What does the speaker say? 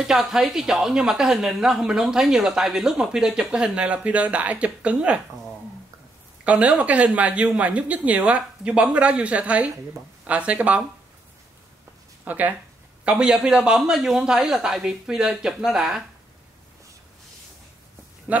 Cho thấy cái chỗ, nhưng mà cái hình này nó mình không thấy nhiều là tại vì lúc mà Peter chụp cái hình này là Peter đã chụp cứng rồi. Còn nếu mà cái hình mà you mà nhúc nhích nhiều á, you bấm cái đó you sẽ thấy. Thấy cái bóng. À, thấy cái bóng. Ok. Còn bây giờ Peter bấm á, you không thấy là tại vì Peter chụp nó đã.